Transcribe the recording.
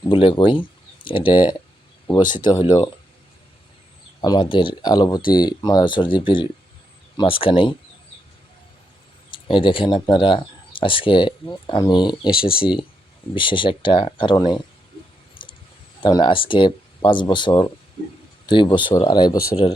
বলে কই। এটা অবস্থিত হলো আমাদের আলোবতী মাদারচর দ্বীপের মাঝখানেই। এই দেখেন আপনারা, আজকে আমি এসেছি বিশেষ একটা কারণে। তার মানে আজকে 5 বছর, 2 বছর, 2.5 বছরের।